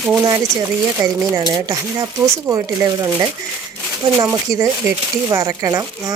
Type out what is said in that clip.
3-4 ചെറിയ കരിമീനാണ് കേട്ടോ. അന്നേരം അപ്പൂസ് പോയിട്ടില്ല, ഇവിടെ ഉണ്ട്. അപ്പം നമുക്കിത് വെട്ടി വറക്കണം.